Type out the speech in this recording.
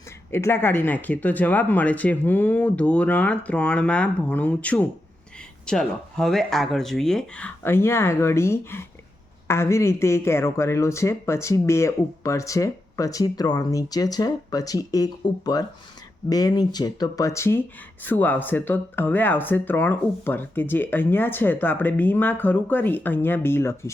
એટલા કાઢી નાખીએ તો જવાબ મળે છે, હું ધોરણ 3માં ભણું છું. ચલો, હવે આગળ જોઈએ. અહીંયા આગળ આવી રીતે એક એરો કરેલો છે, પછી બે ઉપર છે, પછી ત્રણ નીચે છે, પછી એક ઉપર, બે નીચે. તો પછી શું આવશે? તો હવે આવશે ત્રણ ઉપર, કે જે અહીંયા છે, તો આપણે બીમાં ખરું કરી અહીંયા બી લખીશું.